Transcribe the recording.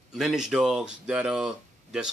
Lineage dogs that's